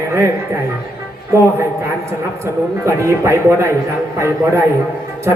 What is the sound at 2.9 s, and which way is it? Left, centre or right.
A man's voice, right.